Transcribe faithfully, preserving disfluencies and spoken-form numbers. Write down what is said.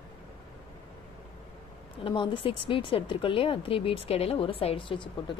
நம்ம வந்து six beads எடுத்துருக்கோம் இல்லையா, த்ரீ பீட்ஸ்க்கு இடையில ஒரு சைடு ஸ்டிச் போட்டுக்கலாம்.